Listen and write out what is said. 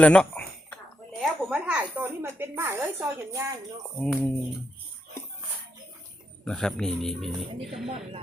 แล้วเนาะ แล้วผมมาถ่ายตอนที่มันเป็นหมากเอ้ยซอยเห็นย่างเนาะ อืมนะครับ นี่นี่นี่นี่ อันนี้ก็ม่อนละ